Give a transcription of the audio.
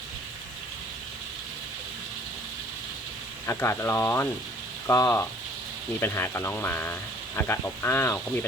อากาศร้อนก็ มีปัญหากับน้องหมา อากาศอบอ้าวก็มี